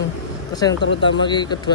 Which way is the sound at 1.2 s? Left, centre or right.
Centre.